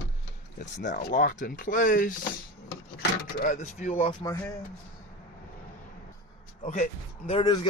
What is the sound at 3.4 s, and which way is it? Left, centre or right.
Speech, left.